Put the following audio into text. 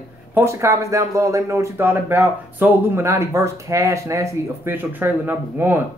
Post your comments down below and let me know what you thought about Solluminati versus Cash Nasty official trailer number 1.